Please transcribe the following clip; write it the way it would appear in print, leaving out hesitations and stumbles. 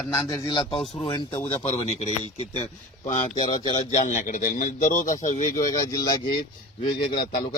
नांदेड जिल्ह्यात पाऊस सुरू होईल तर उद्या परभणीकडे येईल की तेराच्याला जालन्याकडे जाईल. म्हणजे दररोज असा वेगवेगळा जिल्हा घेईल, वेगवेगळा तालुका.